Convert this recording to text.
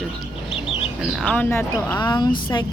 Tan-aw nato ang second.